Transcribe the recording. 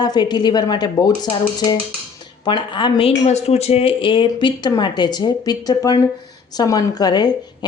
Fatty liver માટે બહુ જ સારું છે. પણ આ મેઇન વસ્તુ છે એ પિત્ત માટે છે. પિત્ત પણ શમન કરે.